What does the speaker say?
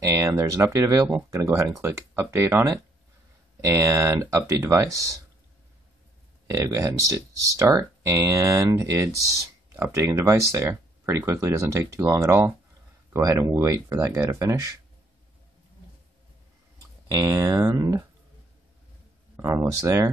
And there's an update available. I'm going to go ahead and click update on it and update device. Go ahead and start, and it's updating the device there pretty quickly. Doesn't take too long at all. Go ahead and wait for that guy to finish. And almost there.